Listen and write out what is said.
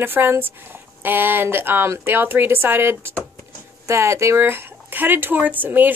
Friends, and they all three decided that they were headed towards